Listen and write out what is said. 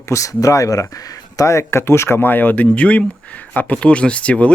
Корпус драйвера. Та як катушка має 1 дюйм, а потужності великі.